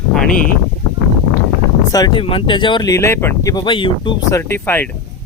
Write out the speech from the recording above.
आणि त्याच्यावर लिहिलं आहे पण की बाबा यूट्यूब सर्टिफाईड.